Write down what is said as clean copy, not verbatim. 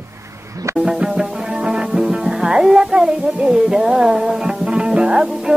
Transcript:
Halla qalidhadheedha.